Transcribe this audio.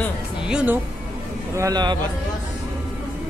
Yun oh. Puro halaman.